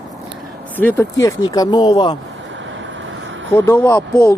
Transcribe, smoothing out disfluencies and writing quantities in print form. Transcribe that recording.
Светотехніка нова. Ходова.